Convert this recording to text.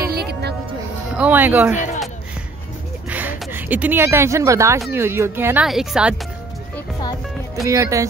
लिए कितना कुछ हो। ओ my God, इतनी अटेंशन बर्दाश्त नहीं हो रही होगी, है ना, एक साथ इतनी अटेंशन।